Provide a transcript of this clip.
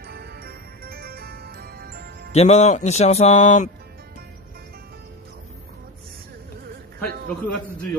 現場の西山さん。はい、6月14